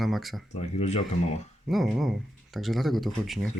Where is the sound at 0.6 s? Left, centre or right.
Centre.